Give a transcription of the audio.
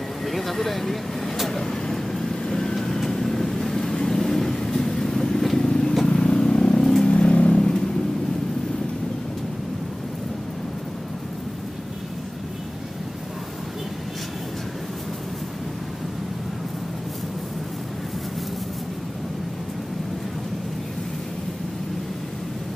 Dingin satu deh, yang dingin.